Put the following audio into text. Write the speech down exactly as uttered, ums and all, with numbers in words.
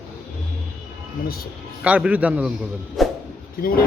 মানে কার বিরুদ্ধে আন্দোলন করবেন? তৃণমূলের।